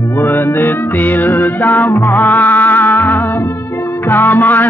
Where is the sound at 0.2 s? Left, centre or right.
Left.